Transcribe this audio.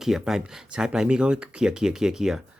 เขี่ยปลายใช้ปลายมีดก็เขี่ยเขี่ยเขี่ยเขี่ย